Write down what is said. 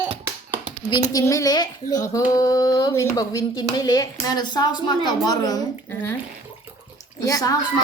วินกินไม่เละโอ้โหวินบอกวินกินไม่เละ Maar de saus maakt dat warm. อ่าฮะ De saus.